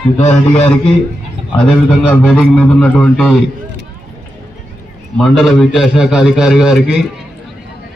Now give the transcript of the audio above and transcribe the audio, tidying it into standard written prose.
సిద్ధారెడ్డి గారికి, అదేవిధంగా వేదిక మీద ఉన్నటువంటి మండల విద్యాశాఖ అధికారి గారికి,